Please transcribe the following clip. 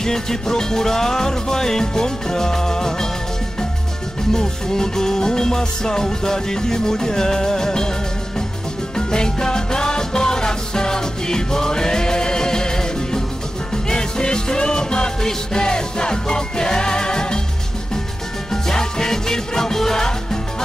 Gente procurar vai encontrar no fundo uma saudade de mulher. Em cada coração de boêmio existe uma tristeza qualquer. Se a gente procurar,